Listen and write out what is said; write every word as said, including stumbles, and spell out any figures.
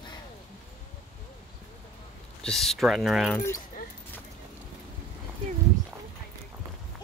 Just strutting around. Hey, rooster. Hey, rooster.